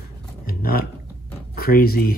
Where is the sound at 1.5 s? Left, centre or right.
Left.